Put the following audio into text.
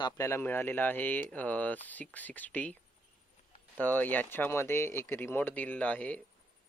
आपल्याला मिळालेला आहे 660. तर याच्यामध्ये एक रिमोट दिलेला आहे.